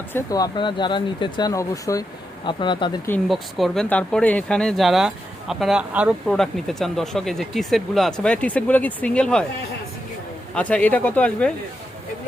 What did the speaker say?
আছে। তো আপনারা যারা নিতে চান অবশ্যই আপনারা তাদেরকে ইনবক্স করবেন। তারপরে এখানে যারা আপনারা আরও প্রোডাক্ট নিতে চান দর্শক, এই যে টি সেটগুলো আছে। ভাই, টি সেটগুলো কি সিঙ্গেল হয়? আচ্ছা, এটা কত আসবে?